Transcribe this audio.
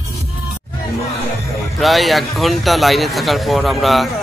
প্রায় 1 ঘন্টা লাইনে থাকার পর আমরা